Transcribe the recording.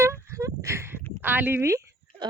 आली मी.